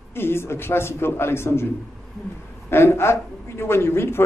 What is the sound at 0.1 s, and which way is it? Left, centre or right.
Speech, left.